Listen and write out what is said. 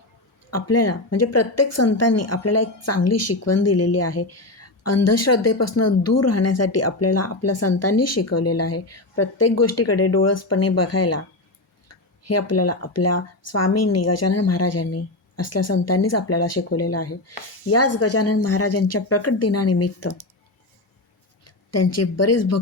आपल्याला म्हणजे प्रत्येक संतांनी आपल्याला एक चांगली शिकवण दिलेली आहे. अंधश्रद्धेपासून दूर राहण्यासाठी आपल्याला आपल्या संतांनी शिकवलेलं आहे. प्रत्येक गोष्टीकडे डोळसपणे बघायला हे आपल्याला आपल्या स्वामींनी, गजानन महाराजांनी, असल्या संतांनीच आपल्याला शिकवलेलं आहे. याच गजानन महाराजांच्या प्रकट दिनानिमित्त त्यांचे बरेच भक्त.